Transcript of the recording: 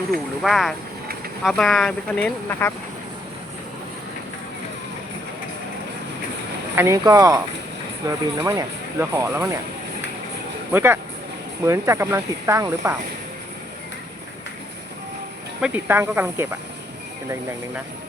อยู่หรือว่า เอามาเป็นเน้นนะครับ อันนี้ก็เรือบินแล้วมั้งเนี่ย เรือเหาะแล้วมั้งเนี่ย เหมือนจะกำลังติดตั้งหรือเปล่า ไม่ติดตั้งก็กำลังเก็บอะ เป็นแรงหนึ่งนะ